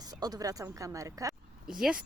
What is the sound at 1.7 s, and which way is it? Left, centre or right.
Speech, centre.